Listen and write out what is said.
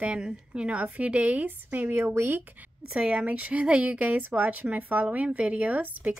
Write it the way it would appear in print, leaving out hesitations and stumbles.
you know, a few days, maybe a week. So yeah, make sure that you guys watch my following videos because